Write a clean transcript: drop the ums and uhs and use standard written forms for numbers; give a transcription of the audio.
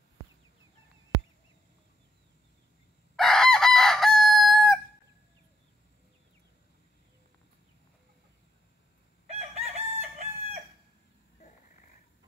(no speech)